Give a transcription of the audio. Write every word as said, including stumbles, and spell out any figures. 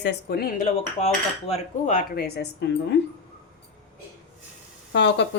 వేసేసుకొని ఇందులో ఒక పావు కప్పు వరకు వాటర్ వేసేసుకుందాం. పావు కప్పు.